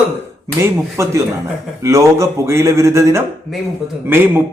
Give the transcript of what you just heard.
May 31 ആണ്. ലോക പുകയില വിരുദ്ധ ദിനം മെയ് 31. മെയ്.